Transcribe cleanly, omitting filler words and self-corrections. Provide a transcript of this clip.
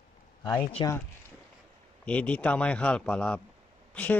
Aici e ditamai halpa la... Ce?